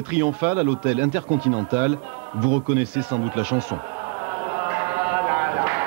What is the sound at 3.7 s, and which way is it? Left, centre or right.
Insect, right.